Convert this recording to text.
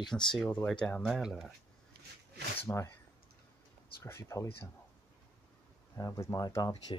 You can see all the way down there, look, into my scruffy polytunnel with my barbecue.